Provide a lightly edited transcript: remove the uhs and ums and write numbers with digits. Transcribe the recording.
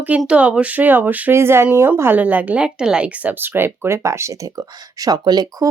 কিন্তু অবশ্যই অবশ্যই জানিও। ভালো লাগলে একটা লাইক, সাবস্ক্রাইব করে পাশে থেকো। সকলে খুব।